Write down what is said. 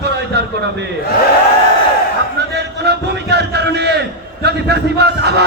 দাঁড় করাবে। আপনাদের কোন ভূমিকার কারণে যদি ফ্যাসিবাদ আবার